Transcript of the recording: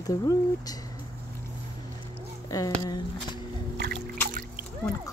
The root and one.